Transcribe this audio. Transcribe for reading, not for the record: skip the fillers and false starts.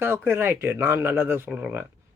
Okay right, நான் நல்லதை சொல்கிறேன்.